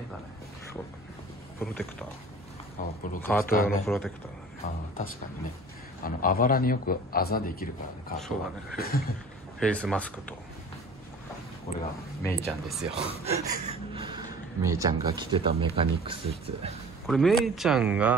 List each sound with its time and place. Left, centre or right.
1.6 s speech: centre
2.8 s a man's voice: left
3.2 s speech: centre
3.4 s a man's voice: left
3.8 s speech: centre
6.0 s a man's voice: left
9.6 s speech: centre
12.2 s speech: centre
13.2 s speech: centre
17.0 s speech: centre